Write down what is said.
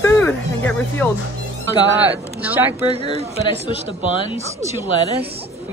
Food and get refueled. Got ShackBurger, but I switched the buns to lettuce.